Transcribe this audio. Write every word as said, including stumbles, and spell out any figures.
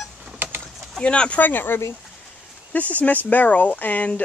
You're not pregnant, Ruby. This is Miss Beryl, and